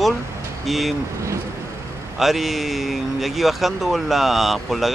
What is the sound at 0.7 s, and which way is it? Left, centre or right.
Speech, centre.